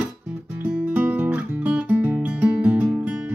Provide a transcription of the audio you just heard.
(no speech)